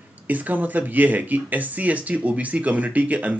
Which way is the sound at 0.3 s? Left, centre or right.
Right.